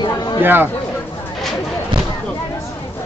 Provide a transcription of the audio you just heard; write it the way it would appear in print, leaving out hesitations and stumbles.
Yeah.